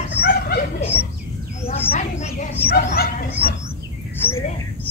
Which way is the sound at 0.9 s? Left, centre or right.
Left.